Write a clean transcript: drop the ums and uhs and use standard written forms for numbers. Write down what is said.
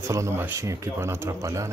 Falando baixinho aqui para não atrapalhar, né?